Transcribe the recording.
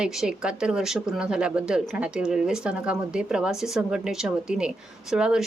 171 वर्ष पूर्ण झाल्याबद्दल ठाण्यातील रेल्वे स्थानकामध्ये प्रवासी संघटनेच्या वतीने 16 वर्ष.